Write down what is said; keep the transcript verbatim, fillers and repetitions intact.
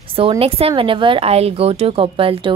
So next time whenever I'll go to Koppal to